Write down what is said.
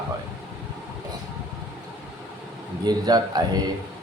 হয়। গীৰ্জাত আহি।